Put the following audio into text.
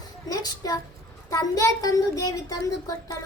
Next ತಂದೆ ತಂದು ದೇವಿ ತಂದು ಕೊಟ್ಟಳು.